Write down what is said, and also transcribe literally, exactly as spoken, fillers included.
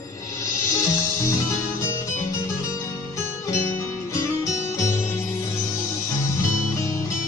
(no speech)